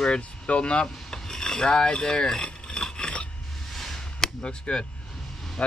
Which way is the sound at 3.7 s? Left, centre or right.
Centre.